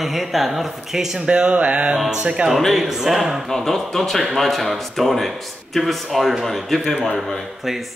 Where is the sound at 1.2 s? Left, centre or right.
Right.